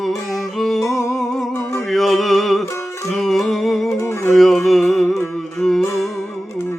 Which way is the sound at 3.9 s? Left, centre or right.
Left.